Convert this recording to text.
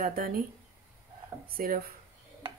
ज़्यादा नहीं, सिर्फ।